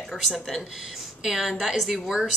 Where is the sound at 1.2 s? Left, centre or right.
Centre.